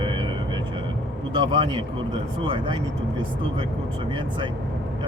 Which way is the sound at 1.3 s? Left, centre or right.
Centre.